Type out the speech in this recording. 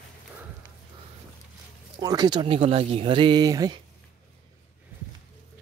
गोर्खे चटनीको लागि अरे है।